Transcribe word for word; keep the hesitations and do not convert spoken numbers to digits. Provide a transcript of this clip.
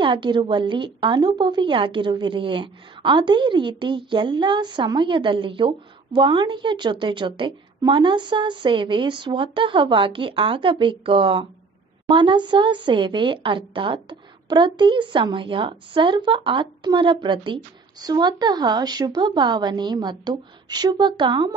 ಯಾಗಿರುವಲ್ಲಿ ಅನುಭವಿಯಾಗಿರುವಿರಿ. ಅದೇ ರೀತಿ ಎಲ್ಲ ಸಮಯದಲ್ಲಿಯೂ ವಾಣಿಯ ಜೊತೆ ಜೊತೆ ಮನಸ ಸೇವೆ ಸ್ವತಃವಾಗಿ ಆಗಬೇಕು. ಮನಸ ಸೇವೆ ಅರ್ಥಾತ್ ಪ್ರತಿ ಸಮಯ ಸರ್ವ ಆತ್ಮರ ಪ್ರತಿ ಸ್ವತಃ ಶುಭ ಭಾವನೆ ಮತ್ತು ಶುಭ ಕಾಮ.